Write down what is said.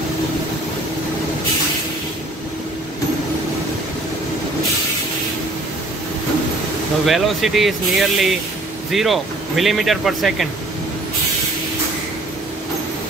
The velocity is nearly 0 millimeter per second.